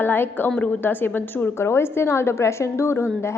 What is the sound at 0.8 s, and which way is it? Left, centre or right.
Speech, left.